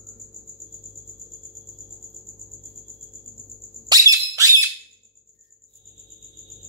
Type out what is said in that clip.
(no speech)